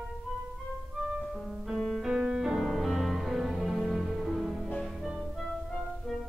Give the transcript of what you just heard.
(no speech)